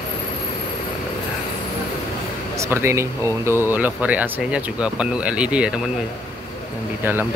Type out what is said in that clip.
Seperti ini. Oh, untuk livery AC-nya juga penuh LED ya teman-teman ya. Yang di dalam.